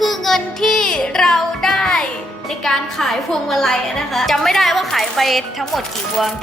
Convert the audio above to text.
คือเงินที่เราได้ในการขายพวงมาลัยนะคะจำไม่ได้ว่าขายไปทั้งหมดกี่พวง